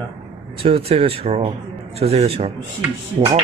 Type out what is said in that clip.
就这个球啊，就这个球，5号。